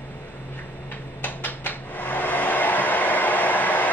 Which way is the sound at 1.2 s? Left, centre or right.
Left.